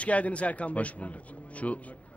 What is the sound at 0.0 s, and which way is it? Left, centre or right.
A man's voice, left.